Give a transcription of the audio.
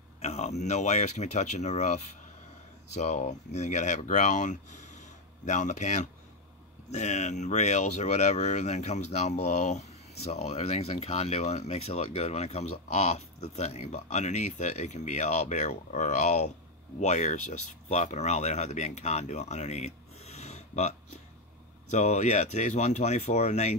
No wires can be touching the roof. So you gotta have a ground down the panel and rails or whatever, and then comes down below. So everything's in conduit. It makes it look good when it comes off the thing. But underneath it, it can be all bare or all wires just flopping around. They don't have to be in conduit underneath. But so yeah, today's 1/24/19.